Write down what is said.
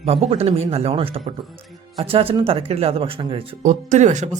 ബബ്ബുക്കുട്ടന് മീൻ നല്ലോണം ഇഷ്ടപ്പെട്ടു. അച്ചാച്ചനും തരക്കേടില്ലാതെ ഭക്ഷണം കഴിച്ചു. ഒത്തിരി വിശപ്പ്.